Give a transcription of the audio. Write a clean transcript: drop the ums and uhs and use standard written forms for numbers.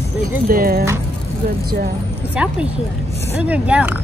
There. Good job. It's up here. Look at down.